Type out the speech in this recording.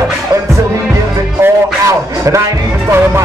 Until he gives it all out. And I ain't even started my